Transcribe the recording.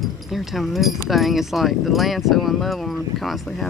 Every time I move the thing, it's like the land's so unlevel, I'm constantly having